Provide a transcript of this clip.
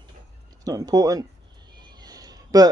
It's not important. But